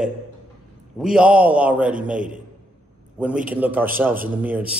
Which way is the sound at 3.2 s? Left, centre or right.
Centre.